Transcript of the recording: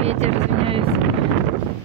Ветер, извиняюсь.